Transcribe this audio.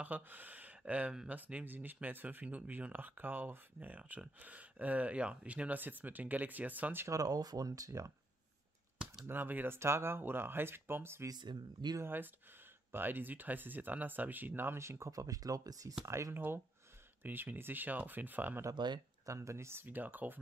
Sache. Was nehmen Sie nicht mehr als 5 Minuten Video in 8K auf? Naja, schön. Ja, ich nehme das jetzt mit dem Galaxy S20 gerade auf und ja. Und dann haben wir hier das Targa oder High Speed Bombs, wie es im Lidl heißt. Bei Aldi Süd heißt es jetzt anders, da habe ich die Namen nicht im Kopf, aber ich glaube, es hieß Ivanhoe. Bin ich mir nicht sicher, auf jeden Fall einmal dabei. Dann, wenn ich es wieder kaufen